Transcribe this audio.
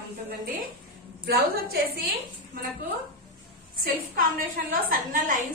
ఉంటుందండి. బ్లౌజ్ వచ్చేసి మనకు సెల్ఫ్ కాంబినేషన్ లో సన్న లైన్స్.